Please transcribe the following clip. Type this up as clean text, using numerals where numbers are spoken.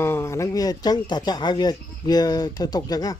អាហ្នឹងវាអញ្ចឹងតែចាក់ហើយវាធ្វើទុកអញ្ចឹងណា។